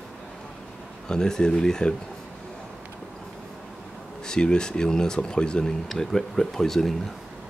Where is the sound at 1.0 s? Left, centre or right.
Centre.